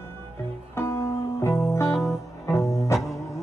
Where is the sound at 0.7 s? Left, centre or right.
Left.